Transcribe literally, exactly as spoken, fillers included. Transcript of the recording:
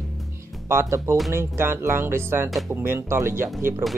បាតុភូតនេះកើតឡើងដោយសារតែពុំមានតុល្យភាពរវាង